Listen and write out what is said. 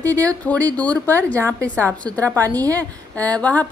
देव थोड़ी दूर पर जहाँ पे साफ सुथरा पानी है वहाँ।